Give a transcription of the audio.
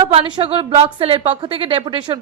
Panisagar block সেলের পক্ষ থেকে ডেপুটেশন।